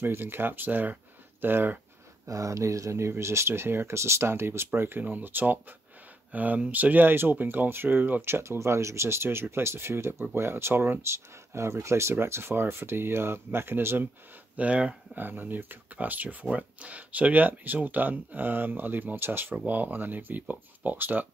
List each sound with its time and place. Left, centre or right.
0.0 s speech: right
2.2 s speech: right
14.6 s speech: right
15.1 s speech: right